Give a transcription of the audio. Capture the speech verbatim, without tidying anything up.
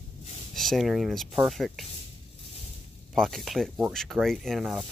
Centering is perfect. Pocket clip works great in and out of